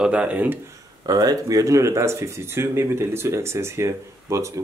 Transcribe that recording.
Other end. All right, we already know that that's 52, maybe with a little excess here, but it